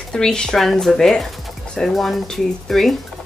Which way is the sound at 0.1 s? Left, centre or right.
Centre.